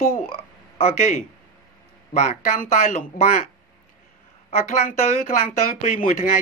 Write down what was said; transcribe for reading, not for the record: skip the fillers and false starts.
ពួកគេបាទកាន់តែលំបាកខ្លាំងទៅខ្លាំងទៅពីមួយថ្ងៃ។